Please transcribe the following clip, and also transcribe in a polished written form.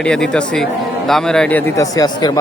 Idea দিতেছি, দামের idea দিতেছি আজকের।